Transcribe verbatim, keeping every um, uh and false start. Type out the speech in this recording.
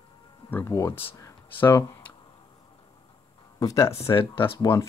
rewards. So with that said, that's one.